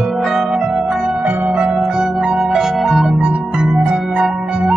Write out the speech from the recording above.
(no speech)